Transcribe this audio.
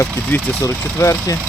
244.